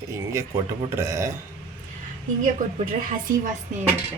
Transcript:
ಹಿಂಗೆ ಕೊಟ್ಬಿಟ್ರೆ? ಹಿಂಗೆ ಕೊಟ್ಬಿಟ್ರೆ ಹಸಿ ವಾಸನೆ ಇರುತ್ತೆ.